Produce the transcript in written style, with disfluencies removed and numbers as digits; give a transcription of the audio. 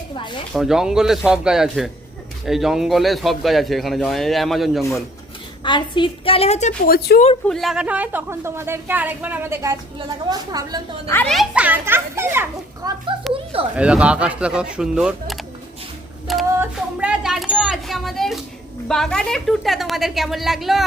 তো জঙ্গলে সব গাছ আছে, এই জঙ্গলে সব গাছ আছে এখানে, এই অ্যামাজন জঙ্গল। আর শীতকালে হচ্ছে প্রচুর ফুল লাগানো হয়, তখন তোমাদেরকে আরেকবার আমাদের গাছগুলো দেখাবো। ভাবলাম তোমাদের আরে আকাশটা দেখো কত সুন্দর। এই দেখো আকাশটা দেখো সুন্দর। তো তোমরা জানিও আজকে আমাদের বাগানের ট্যুরটা তোমাদের কেমন লাগলো।